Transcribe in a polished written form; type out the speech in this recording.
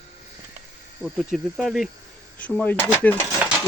От ті деталі, що мають бути.